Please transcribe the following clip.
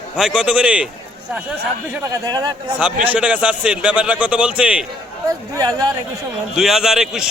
ভাই কত করে? 2600 টাকা, দেখা যাক। 2600 টাকা চাচ্ছেন। ব্যাপারটা কত বলছে? 2000 2100। 2000 2100।